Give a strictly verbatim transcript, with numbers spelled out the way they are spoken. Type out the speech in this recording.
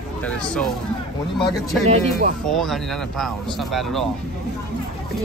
That is so four ninety-nine a pound. It's not bad at all.